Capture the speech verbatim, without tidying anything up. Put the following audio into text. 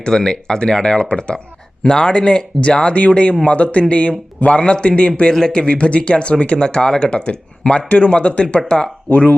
തന്നെ അതിനെ അടയാളപ്പെടുത്താം. നാടിനെ ജാതിയുടെയും മതത്തിന്റെയും വർണ്ണത്തിന്റെയും പേരിലൊക്കെ വിഭജിക്കാൻ ശ്രമിക്കുന്ന കാലഘട്ടത്തിൽ മറ്റൊരു മതത്തിൽപ്പെട്ട ഒരു